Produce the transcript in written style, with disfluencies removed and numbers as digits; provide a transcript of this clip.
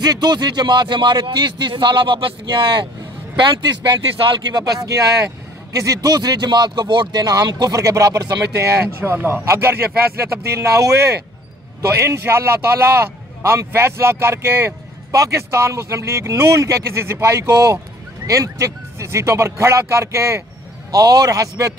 किसी दूसरी जमात से हमारे 30-30 साल वाबस्तगियाँ हैं, 35-35 साल की वाबस्तगियाँ हैं, किसी दूसरी जमात को वोट देना हम कुफ्र के बराबर समझते हैं। अगर ये फैसले तब्दील ना हुए तो इंशाअल्लाह ताला हम फैसला करके पाकिस्तान मुस्लिम लीग नून के किसी सिपाही को इन सीटों पर खड़ा करके और हस्ब।